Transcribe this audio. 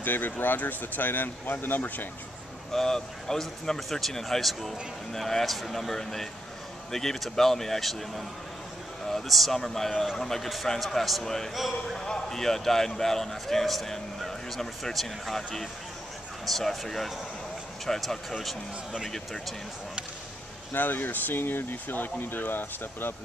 David Rogers, the tight end. Why did the number change? I was at the number 13 in high school, and then I asked for a number, and they gave it to Bellamy, actually. And then this summer, one of my good friends passed away. He died in battle in Afghanistan. He was number 13 in hockey, and so I figured I'd try to talk coach and let me get 13 for him. Now that you're a senior, do you feel like you need to step it up?